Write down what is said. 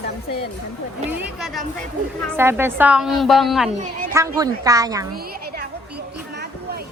ดำเส้นฉันเพื่อน นี่กระดำใส่ถุงเท้า ใส่ไปซองเบิงอันทางพุ่นกาหยัง นี่ไอ้ดาเขาตีกิบมาด้วย